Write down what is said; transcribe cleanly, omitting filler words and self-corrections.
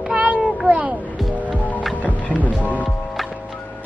Penguin. What kind of penguins are these?